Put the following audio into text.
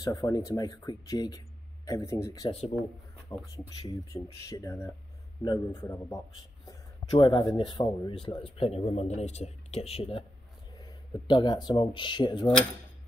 So if I need to make a quick jig, everything's accessible. I've got some tubes and shit down there. No room for another box. Joy of having this folder is like there's plenty of room underneath to get shit there. I've dug out some old shit as well.